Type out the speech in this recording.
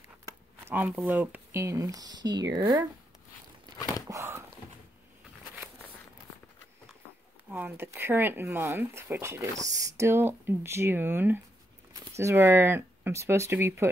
Envelope in here. On the current month, which it is still June. This is where I'm supposed to be